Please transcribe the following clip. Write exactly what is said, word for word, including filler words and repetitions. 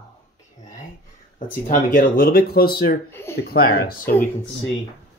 Okay. Let's see, Tommy, get a little bit closer to Clara so we can see.